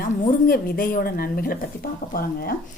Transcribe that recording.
முருங்கை விதையோட நன்மைகளை பற்றி பார்க்க போகிறோங்க.